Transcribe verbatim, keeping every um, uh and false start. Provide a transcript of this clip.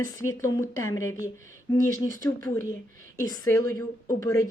Світлом у темряві, ніжністю в бурі і силою у боротьбі.